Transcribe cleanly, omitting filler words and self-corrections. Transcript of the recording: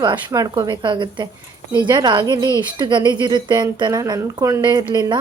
Wash ಮಾಡ್ಕೋಬೇಕಾಗುತ್ತೆ. ನಿಜ ರಾಗಿಲಿ ಇಷ್ಟು ಗಲೀಜಿರುತ್ತೆ ಅಂತ ನಾನು ಅಂದ್ಕೊಂಡೇ ಇರಲಿಲ್ಲ.